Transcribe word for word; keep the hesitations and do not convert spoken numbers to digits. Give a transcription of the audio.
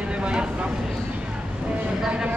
Det var jättebra.